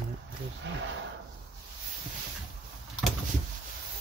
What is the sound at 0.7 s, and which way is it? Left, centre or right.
Speech, right.